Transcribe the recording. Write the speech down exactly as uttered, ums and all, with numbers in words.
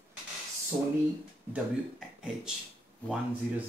Sony W H one zero.